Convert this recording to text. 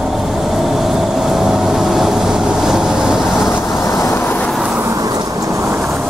(no speech)